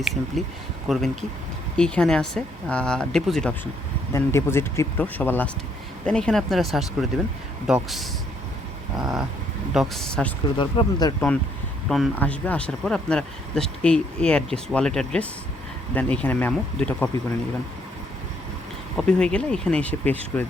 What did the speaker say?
Simply করবেন কি, এইখানে আছে deposit option, then deposit crypto সবার লাস্টে। দেন এখানে আপনারা সার্চ করে দেবেন docs. Docs search করে দেওয়ার পর আপনাদের টন টন আসবে। আসার পর আপনারা জাস্ট এই address, wallet address, দেন এখানে মেমো দুইটা কপি করে নেবেন। কপি হয়ে গেলে এখানে এসে পেস্ট করে।